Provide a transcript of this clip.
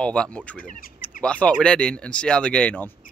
All that much with them. But I thought we'd head in and see how they're getting on.